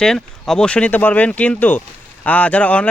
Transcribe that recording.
অবশ্যই নিতে পারবেন, কিন্তু যারা অনলাইন।